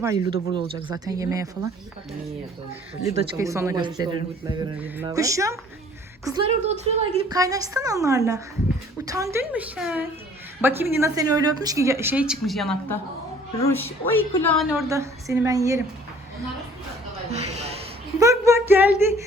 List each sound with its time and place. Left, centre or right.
0.0 s speech: centre
3.0 s a woman's voice: centre
17.3 s speech: centre
18.2 s a sound: centre